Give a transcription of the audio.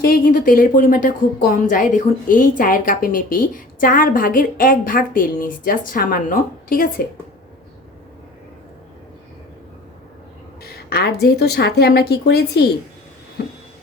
কেকে কিন্তু তেলের পরিমাণটা খুব কম যায়। দেখুন এই চায়ের কাপে মেপেই 4 ভাগের 1 ভাগ তেল নিস, জাস্ট সামান্য, ঠিক আছে। আর যেহেতু সাথে আমরা কি করেছি,